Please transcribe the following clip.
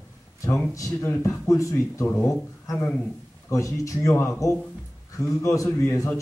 정치를 바꿀 수 있도록 하는 것이 중요하고 그것을 위해서.